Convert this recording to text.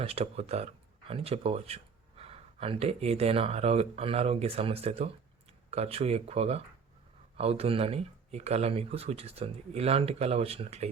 నష్టపోతారు అని చెప్పవచ్చు. అంటే ఏదైనా అనారోగ్య సమస్యతో ఖర్చు ఎక్కువగా అవుతుందని ఈ కల మీకు సూచిస్తుంది. ఇలాంటి కల వచ్చినట్లయితే.